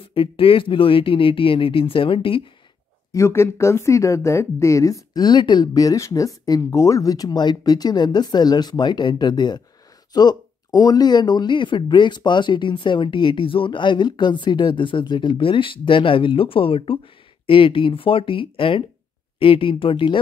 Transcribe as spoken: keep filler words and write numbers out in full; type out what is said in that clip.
It trades below eighteen eighty and eighteen seventy, you can consider that there is little bearishness in gold which might pitch in and the sellers might enter there. So only and only if it breaks past eighteen seventy eighty zone, I will consider this as little bearish. Then I will look forward to eighteen forty and eighteen twenty level.